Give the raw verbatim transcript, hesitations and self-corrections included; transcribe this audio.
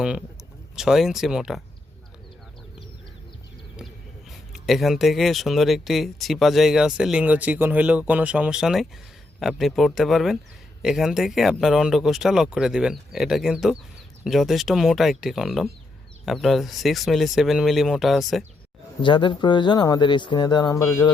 ছয় ইঞ্চি মোটা। এখান থেকে সুন্দর একটি চিপা জায়গা আছে, লিঙ্গ চিকন হইলেও কোনো সমস্যা নেই, আপনি পড়তে পারবেন। এখান থেকে আপনার অন্ডকোষটা লক করে দিবেন। এটা কিন্তু যথেষ্ট মোটা একটি কন্ডম, আপনার সিক্স মিলি সেভেন মিলি মোটা আছে। যাদের প্রয়োজন আমাদের স্ক্রিনে দেওয়া নাম্বারে যোগাযোগ।